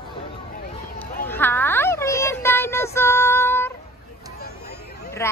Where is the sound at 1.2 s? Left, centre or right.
Centre.